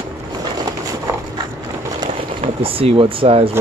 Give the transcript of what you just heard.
Have to see what size